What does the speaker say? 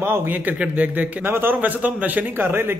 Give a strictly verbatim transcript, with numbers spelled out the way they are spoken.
हो गई हैं क्रिकेट देख देख के। मैं बता रहा हूँ, वैसे तो हम नशे नहीं कर रहे, लेकिन।